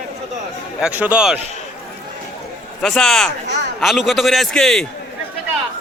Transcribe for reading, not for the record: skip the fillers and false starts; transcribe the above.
110। চাচা, আলু কত করে আজকে?